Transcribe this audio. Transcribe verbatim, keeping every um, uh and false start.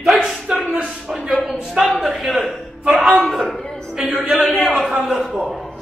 Duisternis van jou omstandighede verander en jou hele lewe gaan lig word.